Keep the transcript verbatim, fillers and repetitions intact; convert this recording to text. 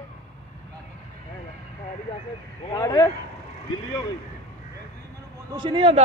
گلی ہو گئی۔ کچھ نہیں ہوندا۔